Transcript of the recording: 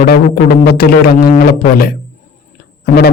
നമ്മുടെ കുടുംബത്തിലെ ഒരു അംഗങ്ങളെപ്പോലെ, നമ്മുടെ